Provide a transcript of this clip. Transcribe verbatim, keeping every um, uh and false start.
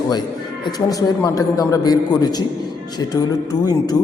Y X minus ওয়াইয়ের মানটা কিন্তু আমরা বের করেছি, সেটা হলো টু ইন্টু।